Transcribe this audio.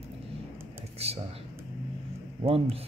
Hexa 1.